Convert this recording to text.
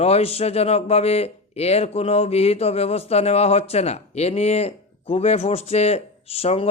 রহস্যজনকভাবে এর কোনো বিহিত ব্যবস্থা নেওয়া হচ্ছে না। এ নিয়ে ক্ষোভে ফুঁসছে।